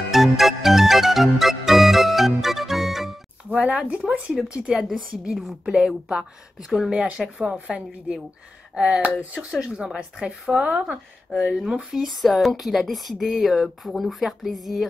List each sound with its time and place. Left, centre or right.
0.1 s music: centre
3.4 s a sound: centre
4.3 s speech: centre
6.9 s speech: centre
11.5 s speech: centre